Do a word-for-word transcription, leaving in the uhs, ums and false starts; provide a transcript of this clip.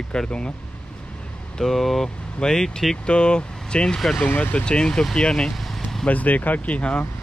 कर दूँगा। तो वही ठीक तो चेंज कर दूँगा, तो चेंज तो किया नहीं, बस देखा कि हाँ।